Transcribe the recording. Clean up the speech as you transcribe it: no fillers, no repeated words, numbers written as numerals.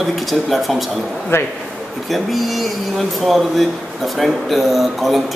The kitchen platforms alone. Right. It can be even for the front column.